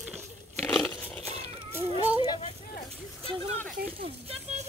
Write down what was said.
She doesn't want the face on.